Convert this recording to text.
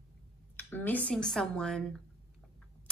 Missing someone.